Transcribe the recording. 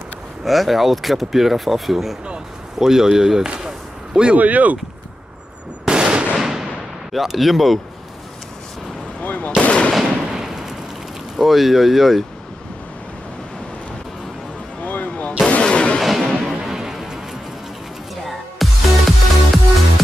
Hè? Hey, haal dat creppapier er even af, joh. Oei, oei, oei, oei. Oei, joh. Oei, joh. Ja, Jumbo. Mooi man. Oei, oei, oei. Mooi man.